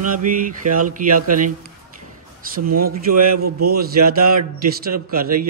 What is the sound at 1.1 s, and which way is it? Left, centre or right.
Speech, right.